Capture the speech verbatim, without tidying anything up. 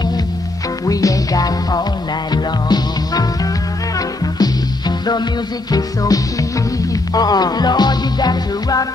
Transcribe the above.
We ain't got all night long. The music is so sweet. Uh-uh. Lord, you got to rock.